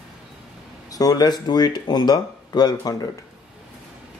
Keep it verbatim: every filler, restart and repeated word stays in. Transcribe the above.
So let's do it on the twelve hundred.